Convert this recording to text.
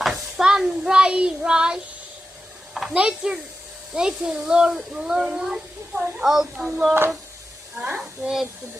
Sunrise Rush, Nature Lord, Altın Lord ve hepsi bu.